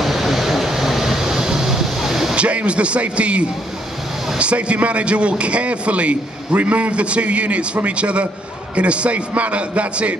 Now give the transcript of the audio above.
James, the safety manager, will carefully remove the two units from each other in a safe manner. That's it.